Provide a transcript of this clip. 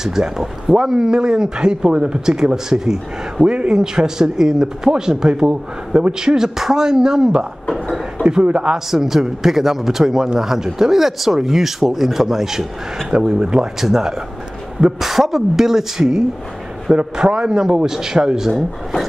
Example. 1 million people in a particular city. We're interested in the proportion of people that would choose a prime number if we were to ask them to pick a number between 1 and 100. I mean, that's sort of useful information that we would like to know. The probability that a prime number was chosen